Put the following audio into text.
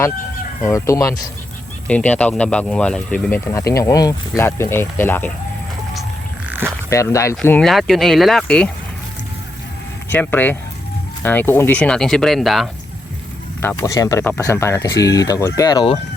Or 2 months. Yung tinatawag na bagong walay. So ibibenta natin yun kung lahat yun ay lalaki. Pero dahil kung lahat yun ay lalaki, syempre, ikukondisyon natin si Brenda. Tapos syempre papasampa natin si Dagol. Pero